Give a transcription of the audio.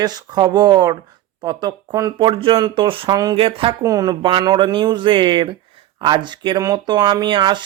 খবর। ততক্ষণ পর্যন্ত সঙ্গে থাকুন বানর নিউজের। আজকের মতো আমি।